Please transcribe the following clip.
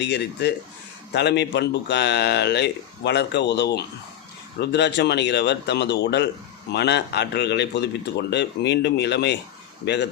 அதிகரித்து தலைமை பண்புகளை வளர்க்க உதவும். ருத்ராட்சம் அணிகிறவர் தமது உடல் மன ஆற்றல்களை புதுப்பித்து கொண்டு மீண்டும் இளமை வேக.